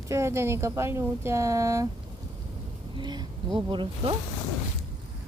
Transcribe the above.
줘야 되니까 빨리 오자. 누워버렸어?